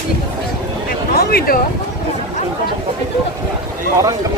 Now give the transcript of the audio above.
Ekonomi dong. Orang.